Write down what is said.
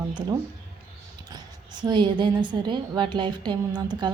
So ఏదైనా సరే వాటి లైఫ్ టైం ఉన్నంతకాలం.